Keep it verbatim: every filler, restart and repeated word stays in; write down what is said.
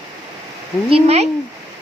กินไหม